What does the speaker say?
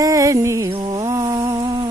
नि।